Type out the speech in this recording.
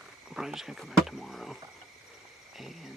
I'm probably just gonna come back tomorrow and